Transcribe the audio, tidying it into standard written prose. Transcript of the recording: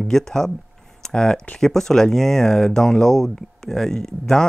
GitHub. Cliquez pas sur le lien download. Dans